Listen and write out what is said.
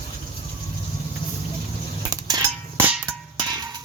(no speech)